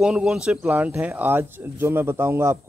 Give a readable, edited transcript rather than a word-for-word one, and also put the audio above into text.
कौन कौन से प्लांट हैं आज जो मैं बताऊंगा आपको।